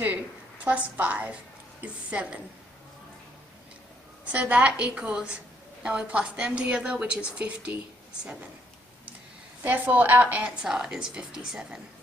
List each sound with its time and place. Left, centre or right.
0.7 s a woman's voice: centre
4.3 s a woman's voice: centre
9.6 s a woman's voice: right; by 11.8 s centre